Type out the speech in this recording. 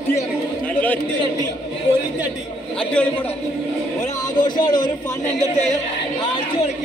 അടിപൊളി പടം, ഒരു ആഘോഷമാണ്, ഒരു ഫൺ എന്റർടൈനർ. ആഴ്ച.